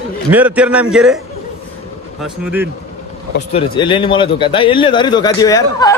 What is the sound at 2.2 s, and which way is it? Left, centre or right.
Speech, centre.